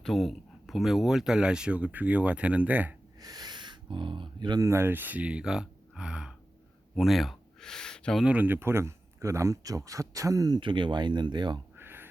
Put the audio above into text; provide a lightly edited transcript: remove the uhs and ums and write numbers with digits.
보통 봄에 5월달 날씨하고 비교가 되는데 이런 날씨가 오네요. 자, 오늘은 이제 보령 그 남쪽 서천 쪽에 와 있는데요.